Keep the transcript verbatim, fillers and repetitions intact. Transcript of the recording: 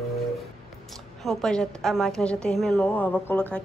Roupa já, a máquina já terminou, ó. Vou colocar aqui.